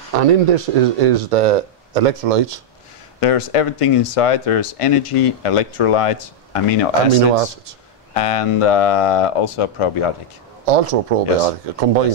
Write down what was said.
And in this is the electrolytes. There's everything inside. There's energy, electrolytes, amino acids, and also probiotic. Also probiotic, yes. Combined.